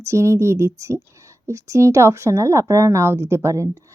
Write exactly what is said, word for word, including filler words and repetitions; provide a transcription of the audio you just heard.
চিনি দিয়ে দিচ্ছি। চিনিটা অপশনাল, আপনারা নাও দিতে পারেন।